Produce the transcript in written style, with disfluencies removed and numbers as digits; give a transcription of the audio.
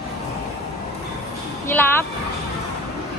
ยีราฟ